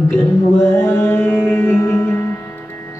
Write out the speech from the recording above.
กันไว้